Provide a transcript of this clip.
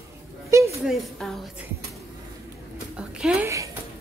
Business out. Okay?